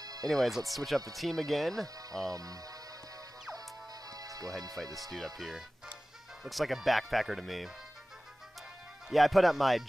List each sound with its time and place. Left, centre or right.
0.0 s music: right
0.3 s speech: centre
2.3 s speech: right
4.1 s music: right
4.8 s speech: centre
9.1 s speech: centre